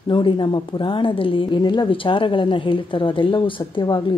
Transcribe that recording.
ನೋಡಿ, ನಮ್ಮ ಪುರಾಣದಲ್ಲಿ ಏನೆಲ್ಲ ವಿಚಾರಗಳನ್ನು ಹೇಳ್ತಾರೋ ಅದೆಲ್ಲವೂ ಸತ್ಯವಾಗ್ಲೂ.